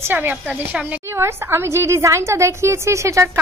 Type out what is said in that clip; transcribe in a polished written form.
আমি আপনাদের সামনে ভিউয়ার্স, আমি যে ডিজাইনটা দেখিয়েছি সেটার।